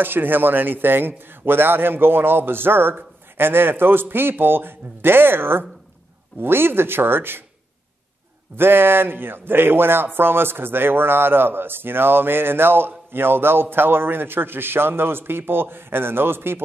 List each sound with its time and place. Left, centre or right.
0.0 s a man's voice: right
8.5 s a man's voice: right